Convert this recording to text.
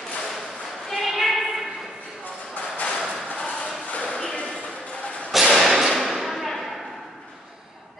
Standing next. Peter. Come down.